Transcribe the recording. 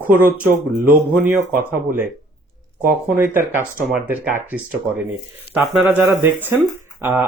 মুখরোচক লোভনীয় কথা বলে কখনোই তার কাস্টমারদেরকে আকৃষ্ট করেনি। তো আপনারা যারা দেখছেন,